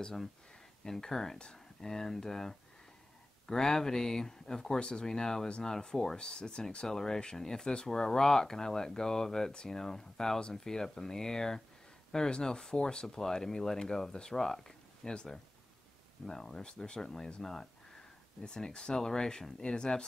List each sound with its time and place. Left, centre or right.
0.0 s speech: centre
16.3 s speech: centre